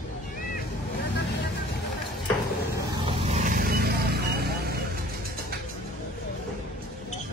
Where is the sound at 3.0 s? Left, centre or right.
Centre.